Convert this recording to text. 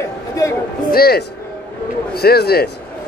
Здесь! Все здесь.